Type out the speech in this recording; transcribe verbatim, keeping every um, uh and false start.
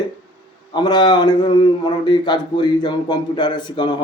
আমরা অনেক মোটামুটি কাজ করি, যেমন কম্পিউটারে শেখানো হয়।